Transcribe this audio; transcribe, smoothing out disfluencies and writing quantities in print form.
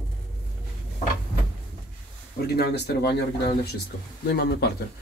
Oryginalne sterowanie, oryginalne wszystko. No i mamy parter.